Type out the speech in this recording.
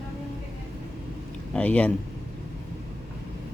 Ayan.